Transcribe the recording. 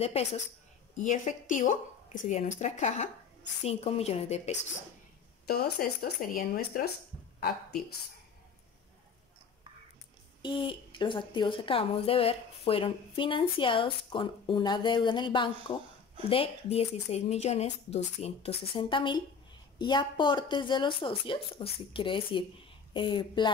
De pesos y efectivo, que sería nuestra caja, 5 millones de pesos. Todos estos serían nuestros activos. Y los activos que acabamos de ver fueron financiados con una deuda en el banco de 16.260.000 y aportes de los socios, o si quiere decir plata.